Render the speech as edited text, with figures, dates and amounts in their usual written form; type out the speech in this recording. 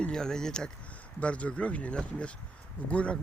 Ale nie tak bardzo groźnie. Natomiast w górach.